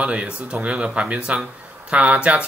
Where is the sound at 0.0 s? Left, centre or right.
Right.